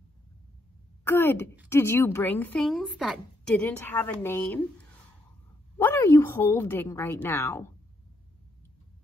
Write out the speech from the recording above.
Good. Did you bring things that didn't have a name? What are you holding right now?